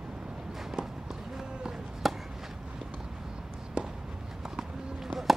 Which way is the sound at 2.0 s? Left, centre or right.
Centre.